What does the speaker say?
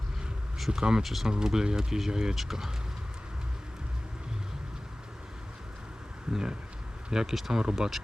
Szukamy, czy są w ogóle jakieś jajeczka. Nie. Jakieś tam robaczki.